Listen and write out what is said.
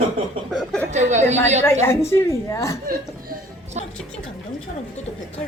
내 마지막 양심이야. 치킨 강정처럼 이것도 100칼로리.